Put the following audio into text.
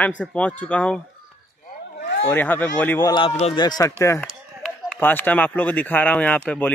Time से पहुंच चुका हूं और यहाँ पे वॉलीबॉल आप लोग देख सकते हैं। फर्स्ट टाइम आप लोगों को दिखा रहा हूँ यहाँ पे।